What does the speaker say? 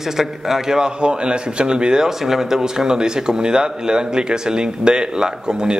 Está aquí abajo en la descripción del video, simplemente busquen donde dice comunidad y le dan clic a ese link de la comunidad.